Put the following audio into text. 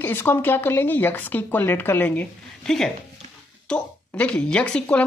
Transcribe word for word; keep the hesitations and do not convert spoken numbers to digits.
इसको हम क्या कर लेंगे, यक्स के इक्वल लेट कर लेंगे, ठीक है। तो देखिए यक्स इक्वल हम।